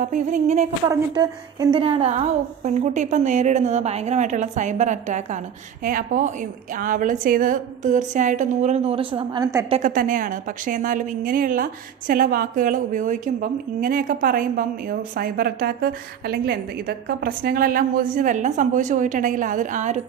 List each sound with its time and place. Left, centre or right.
0.0 s a woman's voice: right
0.8 s a woman's voice: centre
9.7 s a woman's voice: right